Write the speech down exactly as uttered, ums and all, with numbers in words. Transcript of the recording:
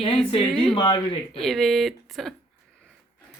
En sevdiği mavi renkte. Evet.